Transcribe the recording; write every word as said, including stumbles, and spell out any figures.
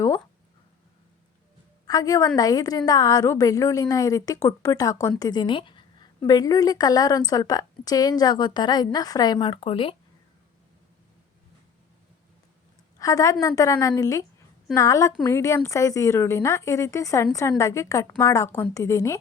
ಹಾಗೆ ಒಂದು ಐದರಿಂದ ಆರು ಬೆಳ್ಳುಳ್ಳಿನ ಈ ರೀತಿ ಕುಟ್ಬಿಟ್ಟು ಹಾಕ್ಕೊತಿದ್ದೀನಿ. ಬೆಳ್ಳುಳ್ಳಿ ಕಲರ್ ಒಂದು ಸ್ವಲ್ಪ ಚೇಂಜ್ ಆಗೋ ಥರ ಇದನ್ನ ಫ್ರೈ ಮಾಡ್ಕೊಳ್ಳಿ. ಅದಾದ ನಂತರ ನಾನಿಲ್ಲಿ ನಾಲ್ಕು ಮೀಡಿಯಮ್ ಸೈಜ್ ಈರುಳ್ಳಿನ ಈ ರೀತಿ ಸಣ್ಣ ಸಣ್ಣದಾಗಿ ಕಟ್ ಮಾಡಿ ಹಾಕ್ಕೊತಿದ್ದೀನಿ.